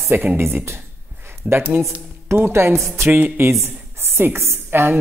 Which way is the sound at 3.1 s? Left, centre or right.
Right.